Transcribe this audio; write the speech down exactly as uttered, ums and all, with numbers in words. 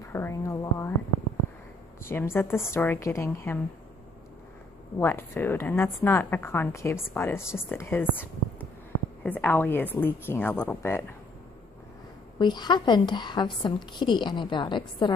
Purring a lot. Jim's at the store getting him wet food, and that's not a concave spot, it's just that his, his owie is leaking a little bit. We happen to have some kitty antibiotics that are